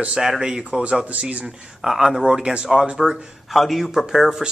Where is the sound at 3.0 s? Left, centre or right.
Centre.